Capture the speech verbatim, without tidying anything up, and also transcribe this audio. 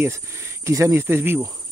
Quizá ni estés vivo.